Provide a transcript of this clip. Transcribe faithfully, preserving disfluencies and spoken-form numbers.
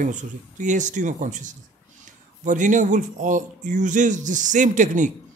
में सोचे। तो ये stream of consciousness. Virginia Woolf uses the same technique.